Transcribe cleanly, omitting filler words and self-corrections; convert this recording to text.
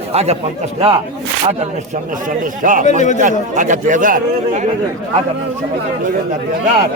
আগে 50 লাখ, আগে 1900, 1900, 1950, আগে 2000, আগে 900, 2000।